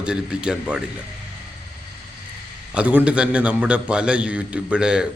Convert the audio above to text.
പ്രചരിപ്പിക്കാൻ പാടില്ല. അതുകൊണ്ട് തന്നെ നമ്മുടെ പല യൂട്യൂബിടെ.